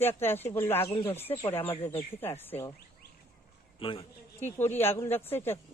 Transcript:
একটা এসে বললো আগুন ধরছে, পরে আমাদের বাড়ি থেকে আসছে ও। মানে কি করি, আগুন লাগছে এটা।